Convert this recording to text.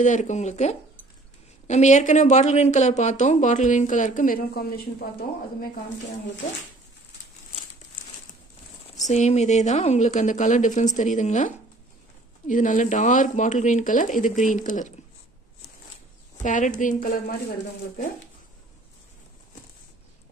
தான் இருக்குது உங்களுக்கு. நம்ம ஏற்கனவே bottle green colour பார்த்தோம். பாட்டில் க்ரீன் கலருக்கு மெரூன் காம்பினேஷன் பார்த்தோம். அதுவுமே காமிக்கிறேன் உங்களுக்கு. சேம் இதே தான் உங்களுக்கு. அந்த கலர் டிஃப்ரென்ஸ் தெரியுதுங்களா? இது நல்ல dark bottle green colour, இது green colour, parrot green colour மாதிரி வருது உங்களுக்கு.